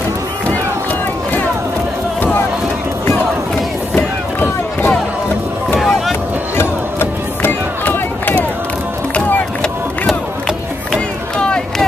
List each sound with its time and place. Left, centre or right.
3.9 s a sound: left
5.8 s boat: centre
6.5 s crowd: left